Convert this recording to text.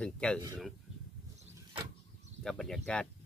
ถึงเจอพี่น้อง กับบรรยากาศ